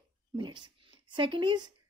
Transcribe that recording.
minutes. Second is